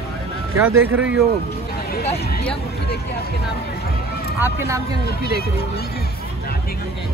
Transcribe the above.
क्या देख रही हो? ये अंगूठी देखिए, आपके नाम की अंगूठी देख रही हूँ मैं।